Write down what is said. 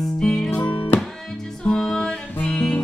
Still, I just wanna be.